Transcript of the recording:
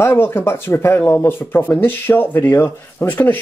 Hi, welcome back to Repairing Lawnmowers for Profit. In this short video, I'm just going to